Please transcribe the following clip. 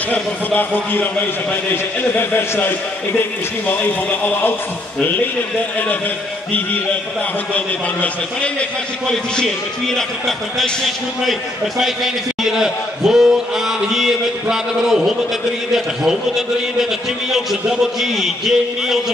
Scherper vandaag ook hier aanwezig bij deze NFF-wedstrijd. Ik denk misschien wel een van de alleroudste leden der NFF die hier vandaag ook deelneemt aan de wedstrijd. Van Ewijk gaat zich kwalificeren met 4,88. Thijs Vis goed mee met 5,41 vooraan hier met de plaat nummer 133. 133 Jimmy Jansen, double G. Jimmy Jansen.